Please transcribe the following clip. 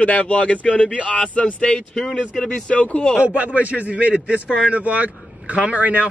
For that vlog, it's going to be awesome. Stay tuned, it's going to be so cool. Oh, by the way, Sharers, if you made it this far in the vlog, comment right now,